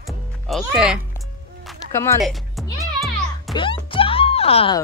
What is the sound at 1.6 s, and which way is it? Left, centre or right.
Music, centre.